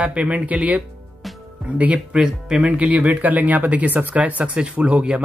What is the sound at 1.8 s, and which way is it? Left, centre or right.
Speech, right.